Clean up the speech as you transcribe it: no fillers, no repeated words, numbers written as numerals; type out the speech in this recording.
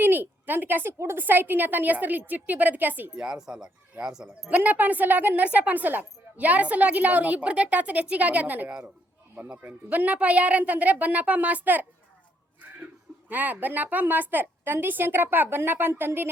ತಂದ್ ಕ್ಯಾಸಿ ಕುಡ್ದು ಸಾಯ್ತೀನಿ ತನ್ನ ಹೆಸರಲ್ಲಿ ಚಿಟ್ಟಿ ಬರೆದ್ ಕ್ಯಾಸಿ. ಯಾರ ಸಾಲ? ಯಾರ ಸಾಲ? ಬನ್ನಪ್ಪನ ಸಲುವಾಗ, ನರ್ಸಪ್ಪನ ಸಲುವಾಗ, ಯಾರ ಸಲುವಾಗಿಲ್ಲ. ಅವ್ರು ಇಬ್ಬರದೇ ಟಾರ್ಚರ್ ಹೆಚ್ಚಿಗಾಗ್ಯದ ನನಗೆ. ಯಾರು ಬನ್ನಪ್ಪ? ಏನ್? ಬನ್ನಪ್ಪ ಯಾರಂತಂದ್ರೆ ಬನ್ನಪ್ಪ ಮಾಸ್ತರ್. ಹಾ, ಬನ್ನಪ್ಪ ಮಾಸ್ತರ್, ತಂದಿ ಶಂಕರಪ್ಪ. ಬನ್ನಪ್ಪ ಅಂತ ತಂದಿ.